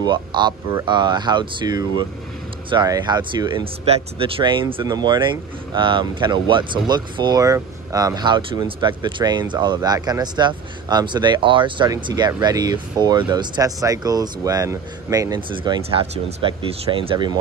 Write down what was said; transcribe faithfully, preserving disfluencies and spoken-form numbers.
Oper- uh, how to, sorry, how to inspect the trains in the morning, um, kind of what to look for, um, how to inspect the trains, all of that kind of stuff. Um, so they are starting to get ready for those test cycles when maintenance is going to have to inspect these trains every morning.